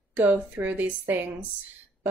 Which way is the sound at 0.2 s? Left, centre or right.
Right.